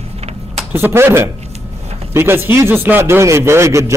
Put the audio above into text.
to support him, because he's just not doing a very good job.